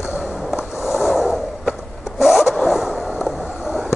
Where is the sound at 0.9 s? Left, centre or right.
Centre.